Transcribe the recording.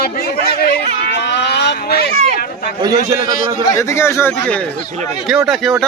ওই ছেলেটা। এদিকে এসো, এদিকে। কে ওটা, কে ওটা?